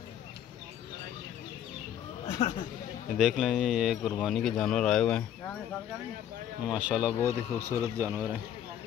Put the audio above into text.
देख लें, ये कुर्बानी के जानवर आए हुए हैं, माशाल्लाह बहुत ही खूबसूरत जानवर हैं।